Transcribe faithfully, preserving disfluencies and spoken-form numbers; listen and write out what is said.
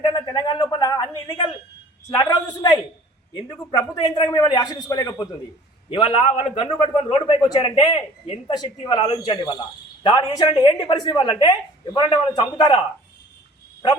తెలంగాణ లోపల అన్ని illegal slaughter houses ఉన్నాయి. ఎందుకు ప్రభుత్వ యంత్రాంగం ఇవాళ యాక్షన్ తీసుకోలేకపోతుంది? ఇవాళ వాళ్ళు గన్ను పట్టుకొని రోడ్డు పైకి వచ్చారంటే ఎంత శక్తి వాళ్ళు ఆలోచించండి. ఇవాళ దాడి చేశారంటే ఏంటి పరిస్థితి? వాళ్ళంటే ఎవరంటే వాళ్ళు చంపుతారా?